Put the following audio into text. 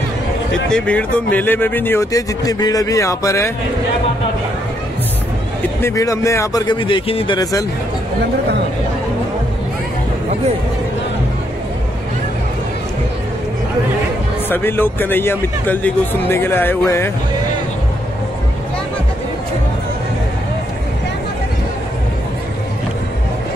इतनी भीड़ तो मेले में भी नहीं होती है जितनी भीड़ अभी यहाँ पर है। इतनी भीड़ हमने यहाँ पर कभी देखी नहीं दरअसल। सभी लोग कन्हैया मित्तल जी को सुनने के लिए आए हुए हैं।